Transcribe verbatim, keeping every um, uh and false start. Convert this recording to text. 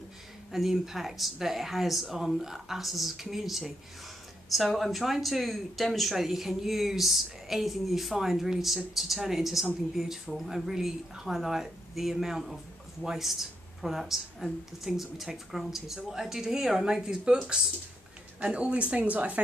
And the impact that it has on us as a community. So I'm trying to demonstrate that you can use anything you find really to, to turn it into something beautiful and really highlight the amount of, of waste product and the things that we take for granted. So what I did here, I made these books and all these things that I found.